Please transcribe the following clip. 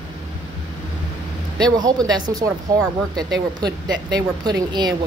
They were hoping that some sort of hard work that they were putting in would